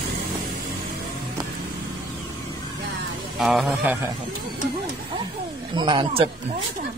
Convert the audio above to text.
Oh. Nancep.